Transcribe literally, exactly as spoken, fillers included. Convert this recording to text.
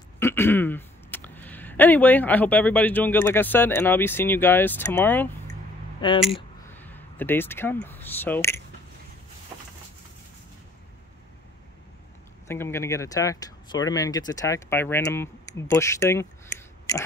Anyway, I hope everybody's doing good, like I said, and I'll be seeing you guys tomorrow and the days to come. So, I think I'm gonna get attacked. Florida man gets attacked by random bush thing.